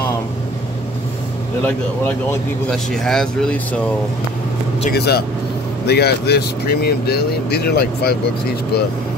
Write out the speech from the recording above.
We're like the only people that she has really. So check this out. They got this premium deli. These are like $5 each, but.